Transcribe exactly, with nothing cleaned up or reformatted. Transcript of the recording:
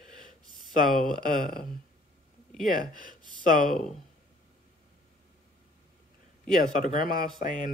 So, um, yeah. So, yeah, so the grandma's saying